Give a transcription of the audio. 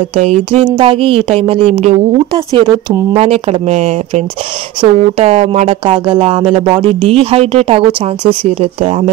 ಇದರಿಂದಾಗಿ ಈ ಟೈಮಲ್ಲಿ ನಿಮಗೆ ಊಟ ಸೇರೋದು ತುಂಬಾ ಕಡಿಮೆ ಫ್ರೆಂಡ್ಸ್. ಸೊ ಊಟ ಮಾಡೋಕ್ಕಾಗಲ್ಲ, ಆಮೇಲೆ ಬಾಡಿ ಡಿಹೈಡ್ರೇಟ್ ಆಗೋ ಚಾನ್ಸಸ್ ಇರುತ್ತೆ. ಆಮೇಲೆ.